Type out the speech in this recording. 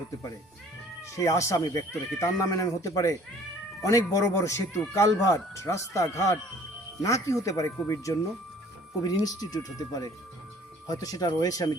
হতে পারে, সেই আশা আমি ব্যক্ত রাখি। তার নামে নামে হতে পারে অনেক বড় বড় সেতু, কালভার্ট, রাস্তাঘাট, না কি হতে পারে কবির জন্য, কবির ইনস্টিটিউট হতে পারে, হয়তো সেটা রয়েছে, আমি।